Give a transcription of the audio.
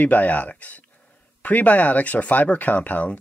Prebiotics. Prebiotics are fiber compounds.